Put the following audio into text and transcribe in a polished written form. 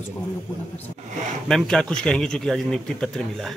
उसको हम लोग पूरा कर सकें। मैम, क्या कुछ कहेंगे चूँकि आज नियुक्ति पत्र मिला है?